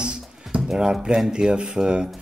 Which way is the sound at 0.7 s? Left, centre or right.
Centre.